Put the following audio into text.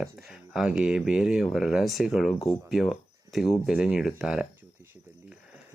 ಹಾಗೆಯೇ ಬೇರೆಯವರ ರಹಸ್ಯಗಳ ಗೌಪ್ಯತೆಗೂ ಬೆಲೆ ನೀಡುತ್ತಾರೆ.